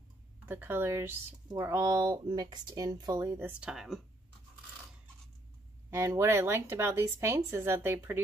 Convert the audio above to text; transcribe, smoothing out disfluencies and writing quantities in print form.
The colors were all mixed in fully this time. And what I liked about these paints is that they produce